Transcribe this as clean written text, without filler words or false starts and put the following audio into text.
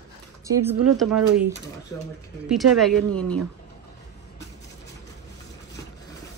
চিপসগুলো তোমার ওই পিঠের ব্যাগে নিয়ে নিও।